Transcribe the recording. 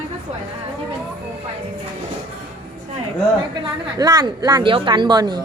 ก็สวยนะคะที่เป็นโคมไฟแดงๆใช่เป็นร้านอาหาร ร้านเดียวกันบ่นี่